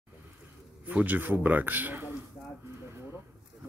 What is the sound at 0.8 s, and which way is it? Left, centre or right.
A man's voice, right.